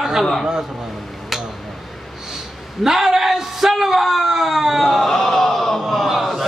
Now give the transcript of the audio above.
نعرہ صلوات۔